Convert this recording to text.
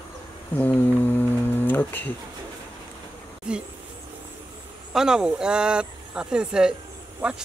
Okay. Nti, Honorable, I think sɛ.